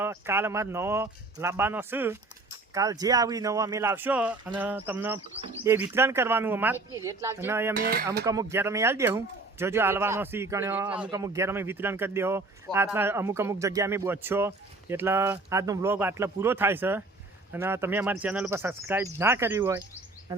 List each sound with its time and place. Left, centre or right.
0.0 s speech: centre
7.7 s speech: right
8.2 s speech: centre